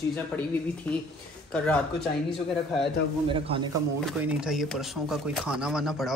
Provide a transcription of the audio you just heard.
चीज़ें पड़ी हुई भी थी, कल रात को चाइनीज़ वगैरह खाया था, वो मेरा खाने का मूड कोई नहीं था। ये परसों का कोई खाना वाना पड़ा।